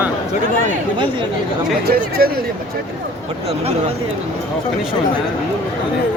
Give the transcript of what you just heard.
ఒక్క నిమిషం అన్న.